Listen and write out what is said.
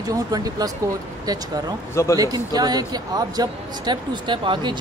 जो हूँ 20+ को टच कर रहा हूँ। लेकिन क्या है कि आप जब step to step आगे।